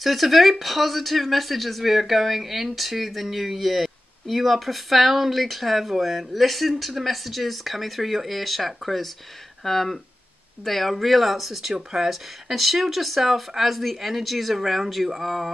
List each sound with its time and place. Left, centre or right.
0.0 s speech: centre
9.7 s speech: centre